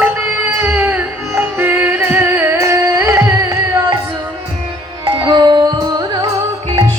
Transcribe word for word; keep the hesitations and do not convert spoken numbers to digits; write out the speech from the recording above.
তীরে আজ গৌর।